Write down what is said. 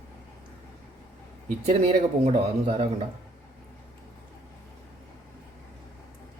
ഇച്ചിരി നീരൊക്കെ പോകും കേട്ടോ, അതൊന്നും സാരമാക്കണ്ട.